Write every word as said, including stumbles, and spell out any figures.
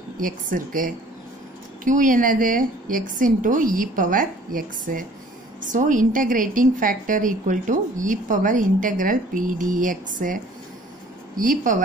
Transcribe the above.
X இருக்குது. Q என்னது? X into e power x. So integrating factor equal to e power integral p dx, e power.